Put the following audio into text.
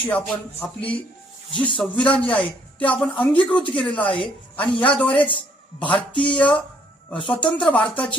आपण आपली जी संविधान जे आहे ते आपण अंगीकृत केलेलं आहे आणि याद्वारेच भारतीय स्वतंत्र भारताची.